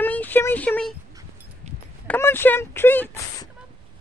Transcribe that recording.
Shimmy, shimmy, shimmy. Come on, Shim, treats.